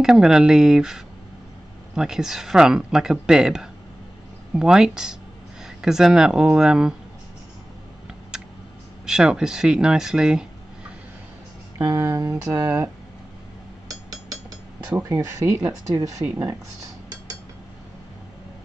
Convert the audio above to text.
I'm going to leave like his front, like a bib, white, because then that will show up his feet nicely. And talking of feet, let's do the feet next.